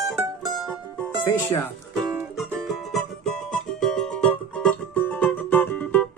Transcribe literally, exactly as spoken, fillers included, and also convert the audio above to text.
Sem chiado.